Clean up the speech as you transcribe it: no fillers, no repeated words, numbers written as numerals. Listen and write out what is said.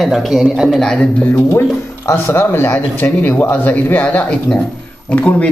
هذا كيعني أن العدد الأول أصغر من العدد الثاني اللي هو a زائد b على 2. ونكون.